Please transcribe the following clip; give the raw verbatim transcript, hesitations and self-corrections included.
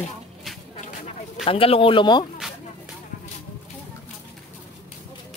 Tanggal yung ulo mo?